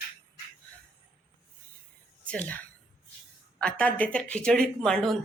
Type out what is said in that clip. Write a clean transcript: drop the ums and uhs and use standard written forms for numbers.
चला, आता देते खिचडी मांडून.